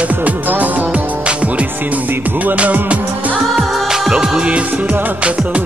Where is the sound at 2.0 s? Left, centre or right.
Right.